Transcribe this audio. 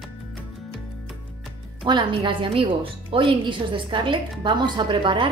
Hola amigas y amigos, hoy en Guisos de Scarlett vamos a preparar